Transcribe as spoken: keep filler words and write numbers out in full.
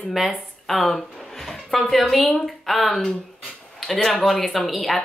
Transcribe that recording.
Mess um, from filming, um, and then I'm going to get something to eat after.